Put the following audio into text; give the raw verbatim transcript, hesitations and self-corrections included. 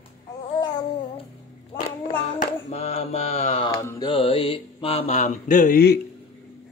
Mamam deui, mamam deui.